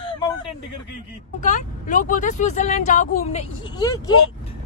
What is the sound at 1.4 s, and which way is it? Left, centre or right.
Speech, left.